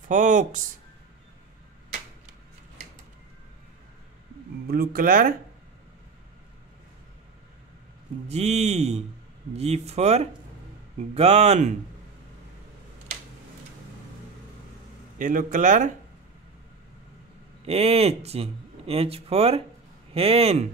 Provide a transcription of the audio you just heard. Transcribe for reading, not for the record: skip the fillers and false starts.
Fox. Blue color. G, G for gun. Yellow color. H, H for hen.